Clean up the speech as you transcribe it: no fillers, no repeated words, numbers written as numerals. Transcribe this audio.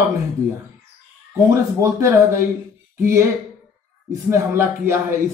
नहीं दिया। कांग्रेस बोलते रह गई कि ये इसने हमला किया है।